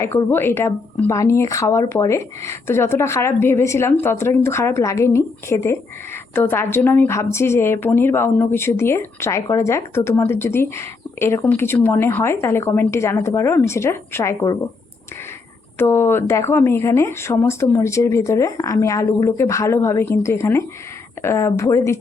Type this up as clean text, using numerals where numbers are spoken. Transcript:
করব এটা বানিয়ে খাওয়ার পরে। তো যতটা খারাপ ভেবেছিলাম ততটা কিন্তু খারাপ লাগেনি খেতে। তো তার জন্য আমি ভাবছি যে পনির বা অন্য কিছু দিয়ে ট্রাই করা যাক। তো তোমাদের যদি এরকম কিছু মনে হয় তাহলে কমেন্টে জানাতে পারো, আমি সেটা ট্রাই করব। তো দেখো আমি এখানে সমস্ত মরিচের ভেতরে আমি আলুগুলোকে ভালোভাবে কিন্তু এখানে ভরে দিচ্ছি।